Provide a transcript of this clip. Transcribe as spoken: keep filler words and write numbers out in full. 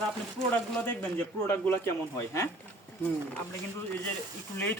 আপনি প্রোডাক্টগুলো দেখবেন যে প্রোডাক্টগুলো কেমন হয়। হ্যাঁ, আপনি কিন্তু এই যে একটু লেট।